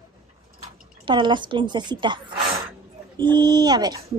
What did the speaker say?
Para las princesitas. Y a ver,